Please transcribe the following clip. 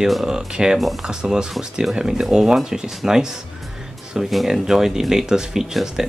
Still care about customers who still having the old ones, which is nice, so we can enjoy the latest features that